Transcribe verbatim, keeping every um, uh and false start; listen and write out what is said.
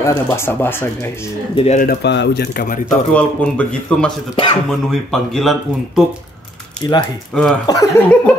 Ada basah-basah, guys. Jadi ada dapat hujan kamar itu. Tapi walaupun begitu masih tetap memenuhi panggilan untuk ilahi. Uh,